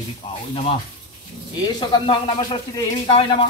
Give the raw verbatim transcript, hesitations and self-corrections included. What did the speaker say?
দেবিকায় নমঃ। এষ গন্ধং নমঃ ষষ্ঠী দেবিকায় নমঃ।